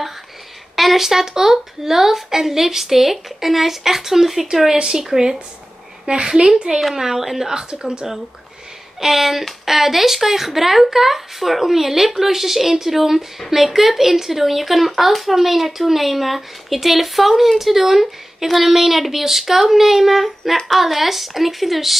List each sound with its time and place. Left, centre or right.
0.7 s a woman's voice: centre
6.7 s a woman's voice: centre
9.0 s a woman's voice: centre